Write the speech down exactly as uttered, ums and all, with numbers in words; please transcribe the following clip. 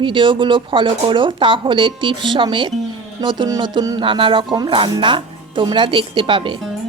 ভিডিওগুলো ফলো করো, তাহলে টিপস সমেত নতুন নতুন নানা রকম রান্না তোমরা দেখতে পাবে।